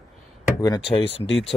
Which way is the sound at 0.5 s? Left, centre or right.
Centre.